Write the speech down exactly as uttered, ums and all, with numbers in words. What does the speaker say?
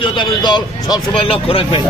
জাতীয়তাবাদী দল সবসময় লক্ষ্য রাখবে।